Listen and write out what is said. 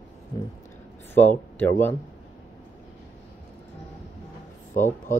4.1，4.